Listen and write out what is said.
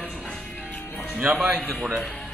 やばいってこれ。